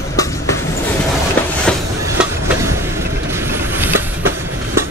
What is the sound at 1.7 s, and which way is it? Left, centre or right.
Train, centre.